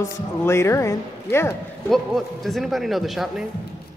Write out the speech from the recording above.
Later, and yeah. What does anybody know the shop name?